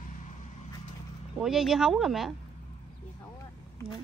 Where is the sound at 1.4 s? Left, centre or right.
Centre.